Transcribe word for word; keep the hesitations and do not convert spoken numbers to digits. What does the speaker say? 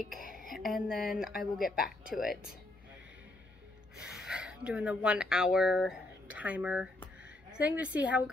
And then I will get back to it. I'm doing the one hour timer thing to see how